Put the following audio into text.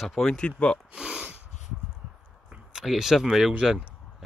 Disappointed, but I get 7 miles in.